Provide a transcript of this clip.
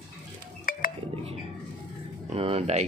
ये देखिए इन्होंने डाई।